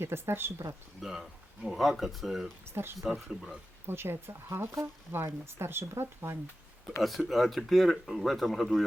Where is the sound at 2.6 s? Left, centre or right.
Right.